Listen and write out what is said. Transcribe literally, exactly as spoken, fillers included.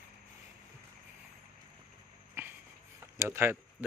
เดี๋ยวถ่าย